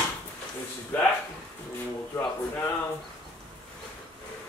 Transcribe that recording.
And she's back, and we'll drop her down.